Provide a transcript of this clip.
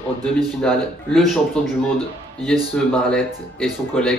En demi-finale, le champion du monde Jesse Marlette et son collègue